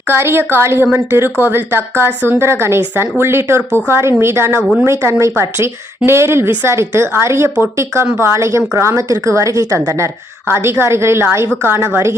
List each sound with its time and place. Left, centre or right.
0.1 s a woman's voice: right